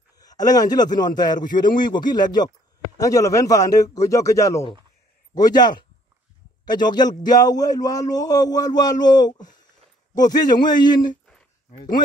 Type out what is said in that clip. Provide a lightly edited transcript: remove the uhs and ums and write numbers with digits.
Ale ŋan cï lɔ thïn ɣɔn thɛɛr, ku cuet ë ŋuic, ku kï lɛ̈k jɔk. An jɔl bɛ̈n paande, go jɔk ke jal lor. Go jar. Ke jɔk jɔl dhiau, wei lual lo, wei lual lo. Go thiëc, eŋö yïn? Eŋö